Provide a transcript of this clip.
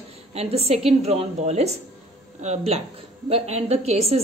and the second drawn ball is black. And the case is